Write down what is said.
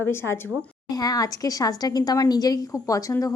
সাজবো। হ্যাঁ, আজকের সাজটা কিন্তু আমার নিজেরই খুব পছন্দ।